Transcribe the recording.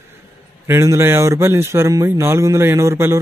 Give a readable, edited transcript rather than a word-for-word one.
250 రూపాయల నుంచి ప్రారంభమై 480 రూపాయల.